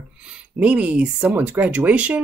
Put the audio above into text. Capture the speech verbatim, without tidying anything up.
maybe someone's graduation.